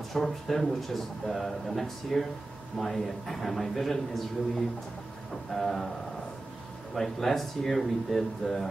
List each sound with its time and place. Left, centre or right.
0.1 s speech: centre
5.5 s speech: centre
7.0 s speech: centre